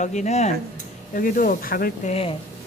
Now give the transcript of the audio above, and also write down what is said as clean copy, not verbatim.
여기도 박을 때.